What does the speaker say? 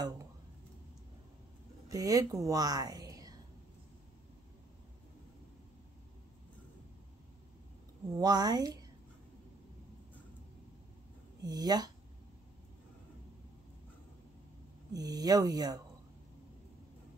Big Y. Y. Y. Yo-yo.